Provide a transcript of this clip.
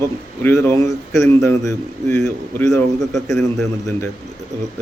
അപ്പം ഒരുവിധ രോഗങ്ങൾക്കൊക്കെ ഇതിനെന്താണിത്, ഒരുവിധ രോഗങ്ങൾക്കൊക്കെ ഇതിനെന്താണ് ഇതിന്റെ.